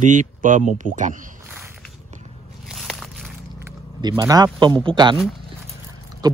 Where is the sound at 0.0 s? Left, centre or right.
Right.